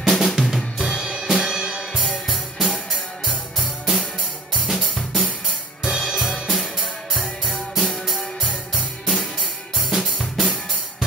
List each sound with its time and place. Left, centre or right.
0.0 s drum kit: centre
0.7 s drum kit: centre
1.2 s music: centre
1.6 s music: right
2.2 s music: centre
4.6 s drum kit: centre
5.9 s music: centre
6.5 s music: centre
7.2 s music: right
7.7 s music: centre
9.8 s drum kit: centre